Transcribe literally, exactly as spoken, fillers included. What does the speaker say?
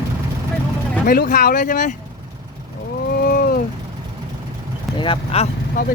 ไม่รู้เหมือนกันครับ ไม่รู้ข่าวเลยใช่ไหม โอ้ นี่ครับ เอาเข้าไป